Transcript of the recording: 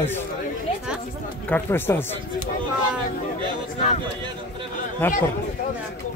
Kakva je staza? Pa, naporna. Naporna.